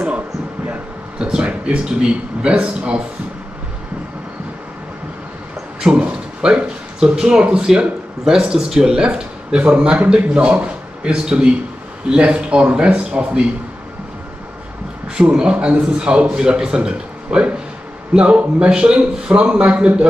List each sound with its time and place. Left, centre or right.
1.1 s speech: centre
5.8 s speech: centre
15.1 s speech: centre